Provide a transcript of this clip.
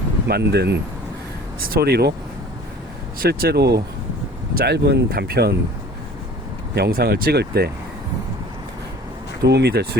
만든 스토리로 실제로 짧은 단편 영상을 찍을 때 도움이 될 수.